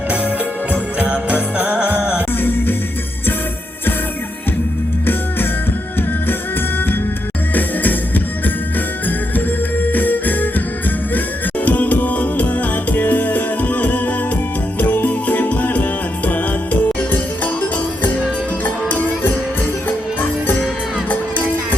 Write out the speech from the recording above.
พูดจาภาษา มาเจอ หนุ่มเขมราชฝากตัว